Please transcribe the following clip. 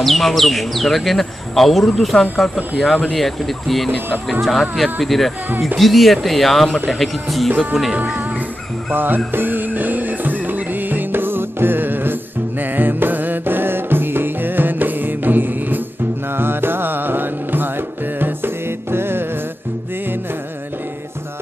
අම්මවරු මුල් කරගෙන අවුරුදු සංකල්ප ක්‍රියාවලිය ඇතුලේ තියෙන්නේ අපේ ජාතියක් විදිහට ඉදිරියට යාමට හැකි ජීව ගුණය. පතිනි සුරිඳුට නැමද කියනෙමි නාරාන් හට සෙත දෙන ලෙස.